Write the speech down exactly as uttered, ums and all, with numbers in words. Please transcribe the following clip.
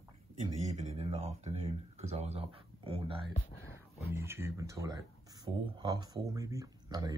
In the evening, in the afternoon, because I was up all night on YouTube until like four, half four maybe. I don't